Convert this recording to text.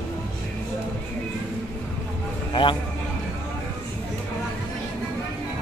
Sayang.